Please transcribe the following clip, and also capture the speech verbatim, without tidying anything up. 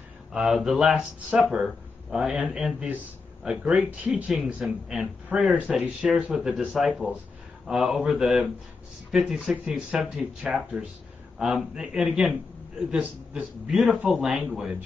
Uh, the Last Supper, uh, and, and these uh, great teachings and, and prayers that he shares with the disciples uh, over the fifteenth, sixteenth, seventeenth chapters. Um, and again, this, this beautiful language.